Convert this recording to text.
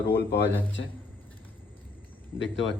Role পাওয়া যাচ্ছে, দেখতে পাচ্ছ।